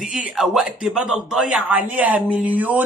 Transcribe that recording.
دقيقة وقت بدل ضايع عليها مليون.